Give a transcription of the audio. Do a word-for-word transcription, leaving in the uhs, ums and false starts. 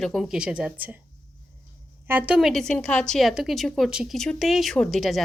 এরকম কেসে যাচ্ছে। এত মেডিসিন খাচ্ছি, এত কিছু করছি, কিছুতেই সর্দিটা যাচ্ছে।